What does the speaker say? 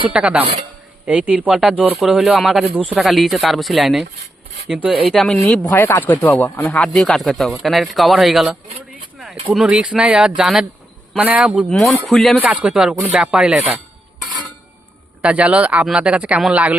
টাকা দাম। এই তিরপলটা জোর করে হলেও আমার কাছে 200 টাকা নিয়েছে, তার বেশি লাইন নেই। কিন্তু এইটা আমি নির্ভয়ে কাজ করতে পারবো, আমি হাত দিয়ে কাজ করতে পারবো, কেন এটা কভার হয়ে গেল, কোনো রিস্ক নাই। আর জানের মানে মন খুললে আমি কাজ করতে পারবো, কোনো ব্যাপারই না এটা। তা গেল, আপনাদের কাছে কেমন লাগলো?